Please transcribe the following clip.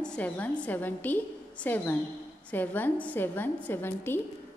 7 77, 7 7 70.